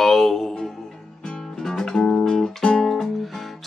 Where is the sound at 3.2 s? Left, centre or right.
Centre.